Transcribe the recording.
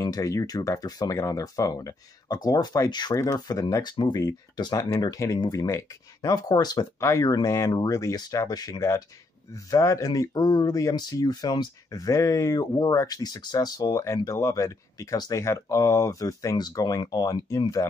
To YouTube after filming it on their phone. A glorified trailer for the next movie does not an entertaining movie make. Now, of course, with Iron Man really establishing that and the early MCU films, they were actually successful and beloved because they had other things going on in them.